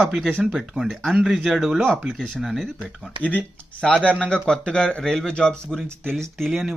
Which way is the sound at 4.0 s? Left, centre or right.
Left.